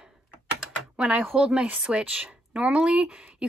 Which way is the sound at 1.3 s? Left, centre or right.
Centre.